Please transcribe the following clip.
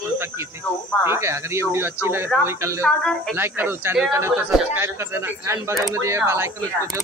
तक की थी, ठीक है। अगर ये वीडियो अच्छी लगे तो वही कर लो, लाइक करो, चैनल पर नहीं तो सब्सक्राइब कर देना एंड बगल में दिए बेल आइकन उसको।